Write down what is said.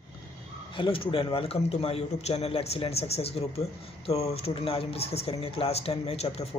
Hello student, welcome to my YouTube channel Excellent Success Group. तो student, आज हम discuss करेंगे क्लास 10 में चैप्टर।